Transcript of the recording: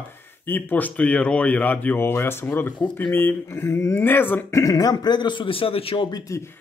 I pošto je Roy radio ovo, ja sam morao da kupim i ne znam, nemam predrasude sada da će ovo biti.